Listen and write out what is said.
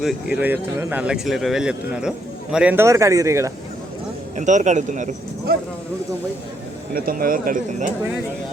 20 చెప్తున్నారు, 4,20,000 చెప్తున్నారు. మరి ఎంతవరకు అడిగారు ఇక్కడ? ఎంతవరకు అడుగుతున్నారు? 290 వరకు అడుగుతుందా?